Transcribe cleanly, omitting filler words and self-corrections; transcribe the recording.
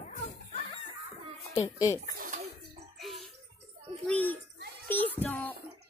Please, please don't.